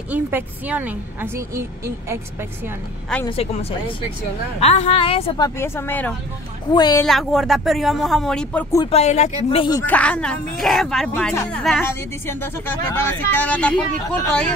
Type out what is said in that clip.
Inspecciones, así, inspecciones. Ay, no sé cómo se dice. Inspeccionar. Ajá, eso, papi, eso mero. Cuela gorda, pero íbamos a morir por culpa de la mexicana. ¡Qué barbaridad! Nadie diciendo eso, que después van a decir que de verdad por mi culpa ahí.